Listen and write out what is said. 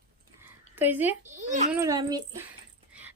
তো এই যে মনুরা আমি।